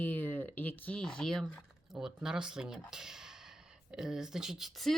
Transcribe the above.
Які є от на рослині. Значить, це